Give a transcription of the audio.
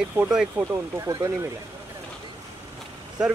एक फोटो, उनको फोटो नहीं मिला। सर।